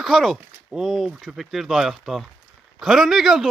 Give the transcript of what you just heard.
Karo. Oo, bu köpekler de ayakta. Karo ne geldi?